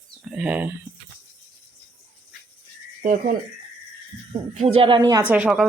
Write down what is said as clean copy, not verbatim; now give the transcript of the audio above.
হ্যাঁ, তো এখন পূজা রানী আছে সকাল।